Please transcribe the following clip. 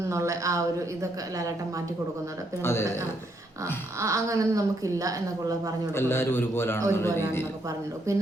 എന്നുള്ള ആ ഒരു ഇതൊക്കെ ലാലേട്ടൻ മാറ്റി കൊടുക്കുന്നുണ്ട്. പിന്നെ അങ്ങനൊന്നും നമുക്കില്ല എന്നൊക്കെ ഉള്ളത് പറഞ്ഞു കൊടുക്കും. എല്ലാവരും ഒരുപോലാണ്. ഒരുപോലെയാണെന്നൊക്കെ പറഞ്ഞു. പിന്നെ.